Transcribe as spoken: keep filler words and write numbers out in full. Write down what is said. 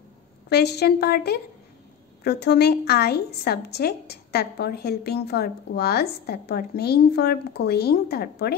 Question পার্টের প্রথমে I subject, তারপর helping verb was, তারপর main verb going, তারপরে।